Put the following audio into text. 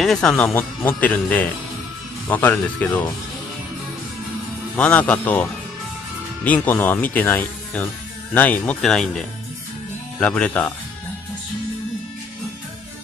ねねさんのは持ってるんで、わかるんですけど、マナカとリンコのは見てない、持ってないんで、ラブレター。